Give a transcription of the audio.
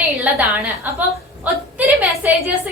ഉള്ളതാണ്. അപ്പൊ ഒത്തിരി മെസ്സേജസ്.